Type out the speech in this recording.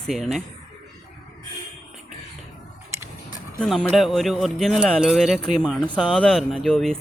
ചെയ്യണേ. ഇത് നമ്മുടെ ഒരു original aloe vera ക്രീമാണ്. സാധാരണ ജോവീസ്.